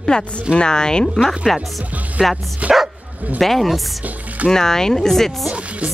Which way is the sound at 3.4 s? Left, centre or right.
Centre.